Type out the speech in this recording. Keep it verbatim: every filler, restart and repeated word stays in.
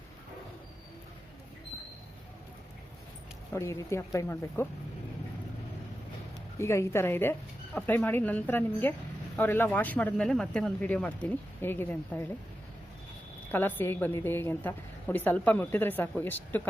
ನೋಡಿ, ಈ ರೀತಿ ಅಪ್ಲೈ ಮಾಡಬೇಕು. ಈಗ ಈ ಥರ ಇದೆ. ಅಪ್ಲೈ ಮಾಡಿ ನಂತರ ನಿಮಗೆ ಅವರೆಲ್ಲ ವಾಶ್ ಮಾಡಿದ್ಮೇಲೆ ಮತ್ತೆ ಒಂದು ವಿಡಿಯೋ ಮಾಡ್ತೀನಿ ಹೇಗಿದೆ ಅಂತ ಹೇಳಿ, ಕಲರ್ಸ್ ಹೇಗೆ ಬಂದಿದೆ ಹೇಗೆ ಅಂತ. ನೋಡಿ, ಸ್ವಲ್ಪ ಮುಟ್ಟಿದ್ರೆ ಸಾಕು ಎಷ್ಟು.